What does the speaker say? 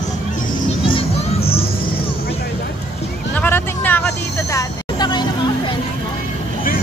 Nakarating na ako dito dati. Punta kayo ng mga friends mo.